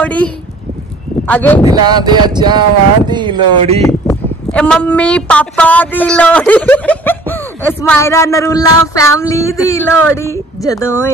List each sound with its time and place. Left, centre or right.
0.0 s a woman's voice: centre
1.6 s speech: centre
3.8 s speech: centre